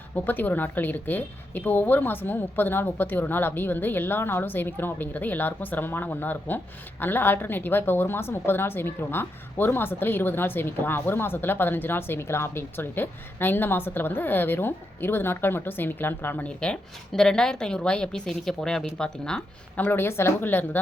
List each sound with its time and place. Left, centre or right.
0.3 s a woman's voice: left
17.1 s a woman's voice: centre
19.7 s a woman's voice: left